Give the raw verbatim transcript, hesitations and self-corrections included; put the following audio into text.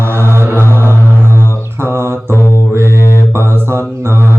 ลา คาโตเวปัสสนา